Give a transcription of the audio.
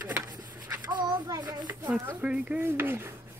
All by themselves. Looks pretty crazy.